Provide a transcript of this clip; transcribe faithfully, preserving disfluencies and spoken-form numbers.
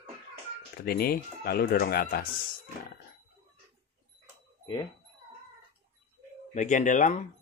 Seperti ini, lalu dorong ke atas. Nah. Oke. Bagian dalam.